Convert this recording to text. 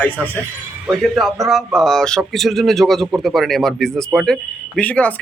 আছে। ওই ক্ষেত্রে আপনারা সব কিছুর জন্য যোগাযোগ করতে পারেন এমআর বিজনেস পয়েন্টে। বিশেষ করে আজকে।